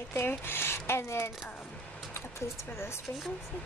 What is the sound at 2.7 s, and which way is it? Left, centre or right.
Speech, left.